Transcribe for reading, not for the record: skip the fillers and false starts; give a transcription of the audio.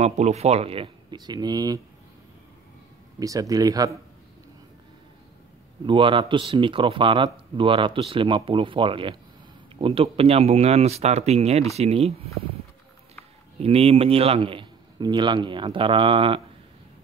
Volt ya. Di sini bisa dilihat 200 mikrofarad 250 volt ya. Untuk penyambungan startingnya di sini ini menyilang ya, antara